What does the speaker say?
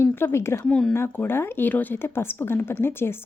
ఇంట్లో విగ్రహం ఉన్నా కూడా ఈ రోజైతే పసుపు గణపతిని.